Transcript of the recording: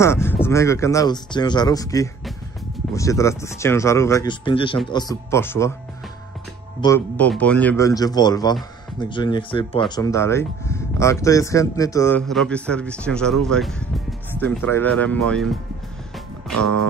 Z mojego kanału z ciężarówki. Właściwie teraz to z ciężarówek już 50 osób poszło. Bo nie będzie Volvo. Także niech sobie płaczą dalej. A kto jest chętny, to robię serwis ciężarówek z tym trailerem moim.